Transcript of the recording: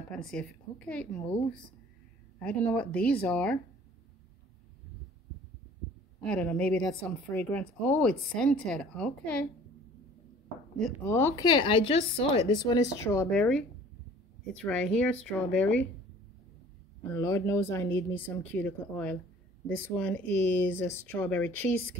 And see if, okay, it moves. I don't know what these are. I don't know, maybe that's some fragrance. Oh, it's scented. Okay. Okay, I just saw it. This one is strawberry. It's right here, strawberry. And Lord knows I need me some cuticle oil. This one is a strawberry cheesecake.